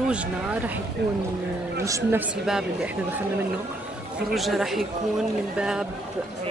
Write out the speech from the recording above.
خروجنا راح يكون مش من نفس الباب اللي إحنا دخلنا منه، خروجنا راح يكون من باب.